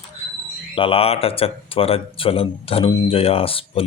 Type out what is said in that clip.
లలాట చత్వరజ్వల ధనుంజయా.